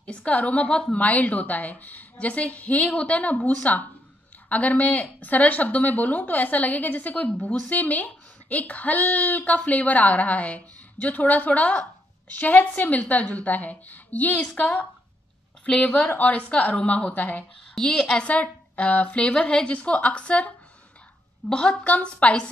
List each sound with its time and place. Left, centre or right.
0.0 s a woman's voice: left
17.7 s a woman's voice: centre
21.8 s a woman's voice: left